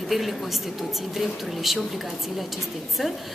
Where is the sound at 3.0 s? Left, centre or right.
Centre.